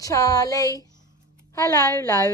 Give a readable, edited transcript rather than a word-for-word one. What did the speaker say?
Charlie. Hello,